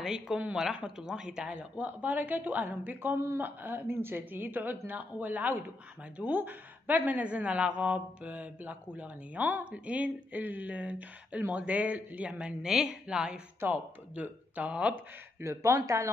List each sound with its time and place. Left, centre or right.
0.0 s speech: centre
13.6 s speech: right
15.4 s speech: right